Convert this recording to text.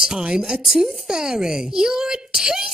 I'm a tooth fairy. You're a tooth